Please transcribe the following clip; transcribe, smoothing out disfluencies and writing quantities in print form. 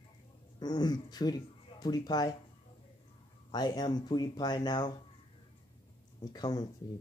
PewDiePie. I am PewDiePie now. I'm coming for you.